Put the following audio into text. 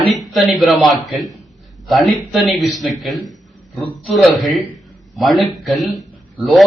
தனித்தனி பிரமாக்கள், தனித்தனி விஷ்ணுக்கள், ருத்துரர்கள், மனுக்கள், லோக.